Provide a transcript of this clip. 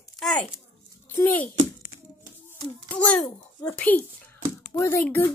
Hey, it's me. Blue. Repeat. Were they good?